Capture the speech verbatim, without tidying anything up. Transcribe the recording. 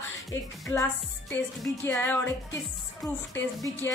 एक glass test भी किया है और एक किस प्रूफ टेस्ट भी किया है।